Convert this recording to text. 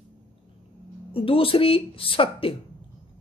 दूसरी सत्य।